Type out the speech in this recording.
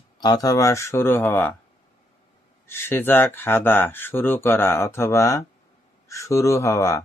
অথবা শুরু হওয়া। সিজাক হাদা শুরু করা অথবা শুরু হওয়া।